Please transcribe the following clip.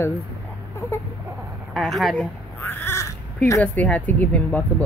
I had previously had to give him bottle, but